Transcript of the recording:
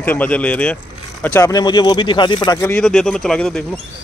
से मज़े ले रहे हैं। अच्छा, आपने मुझे वो भी दिखा दी पटाखे लिए, तो दे दो, मैं चला के तो देख लूँ।